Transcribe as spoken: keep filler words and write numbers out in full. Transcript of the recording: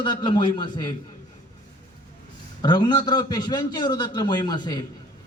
विरोधातलं मोहीम असेल, रघुनाथराव पेशव्यांच्या विरोधातलं मोहीम असेल.